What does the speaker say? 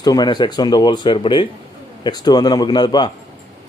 Two minus x one the whole square படி X two வந்து நமக்கு என்னதுப்பா?